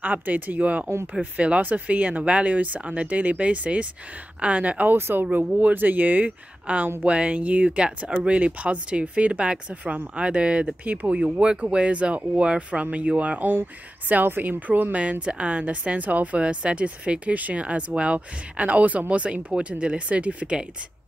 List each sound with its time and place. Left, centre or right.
0.0 s speech: right
4.9 s speech: right; by 20.6 s centre